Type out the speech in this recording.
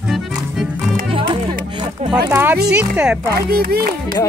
Pa tapšite, pa.